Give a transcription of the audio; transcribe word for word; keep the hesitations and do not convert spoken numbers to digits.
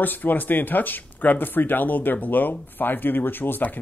If you want to stay in touch, grab the free download there below, five daily rituals that can